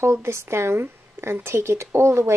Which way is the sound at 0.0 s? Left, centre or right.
Right.